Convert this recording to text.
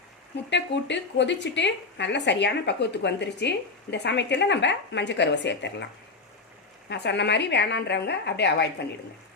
முட்டை கூட்டு கொதிச்சுட்டு நல்லா சரியான பக்குவத்துக்கு வந்துருச்சு. இந்த சமயத்தில் நம்ம மஞ்சக்கருவை சேர்த்துடலாம். நான் சொன்ன மாதிரி வேணான்றவங்க அப்படியே அவாய்ட் பண்ணிவிடுங்க.